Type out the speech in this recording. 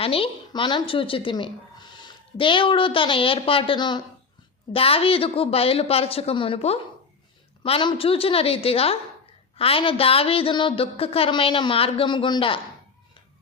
అని మనం చూచితిమి. దేవుడు తన ఏర్పాటును దావీదుకు బయలుపరచక మునుపు మనం చూచిన రీతిగా ఆయన దావీదును దుఃఖకరమైన మార్గము గుండా.